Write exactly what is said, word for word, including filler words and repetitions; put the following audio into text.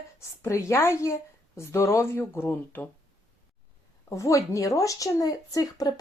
Сприяє здоров'ю ґрунту. Водні розчини цих препаратів.